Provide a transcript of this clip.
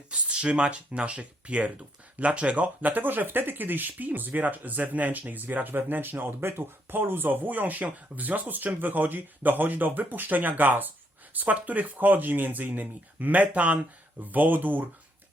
Wstrzymać naszych pierdów. Dlaczego? Dlatego, że wtedy, kiedy śpimy, zwieracz zewnętrzny i zwieracz wewnętrzny odbytu poluzowują się, w związku z czym dochodzi do wypuszczenia gazów, w skład których wchodzi m.in. metan, wodór,